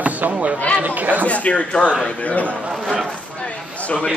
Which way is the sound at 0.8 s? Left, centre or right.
Right.